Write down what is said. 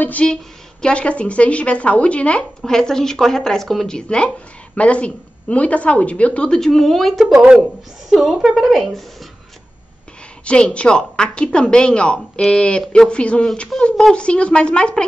Que eu acho que assim, se a gente tiver saúde, né? O resto a gente corre atrás, como diz, né? Mas assim, muita saúde, viu? Tudo de muito bom. Super parabéns. Gente, ó, aqui também, ó, eu fiz tipo uns bolsinhos, mas mais pra